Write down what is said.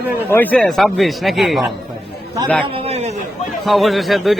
হয়েছে 26 নাকি? যাক, অবশেষে দুই।